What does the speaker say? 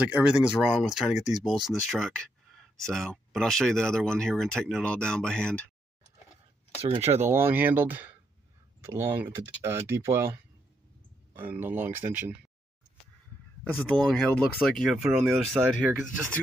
Like everything is wrong with trying to get these bolts in this truck. So, but I'll show you the other one here. We're gonna tighten it all down by hand. So we're gonna try the long handled, the Deepwell, and the long extension. That's what the long handled looks like. You gotta put it on the other side here because it's just too